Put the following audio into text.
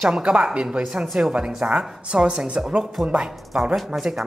Chào mừng các bạn đến với săn sale và đánh giá so sánh giữa ROG Phone 7 và Red Magic 8.